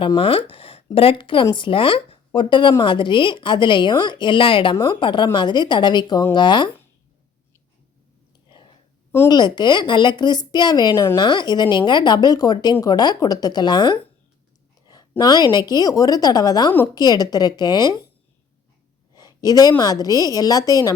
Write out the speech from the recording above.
அப்புறமா ப்ரெட் க்ரம்ஸில் ஒட்டுற மாதிரி அதுலேயும் எல்லா இடமும் படுற மாதிரி தடவிக்கோங்க. உங்களுக்கு நல்ல கிறிஸ்பியாக வேணும்னா இதை நீங்கள் டபுள் கோட்டிங் கூட கொடுத்துக்கலாம். நான் இன்றைக்கி ஒரு தடவை தான் முக்கி எடுத்திருக்கேன். இதே மாதிரி எல்லாத்தையும்.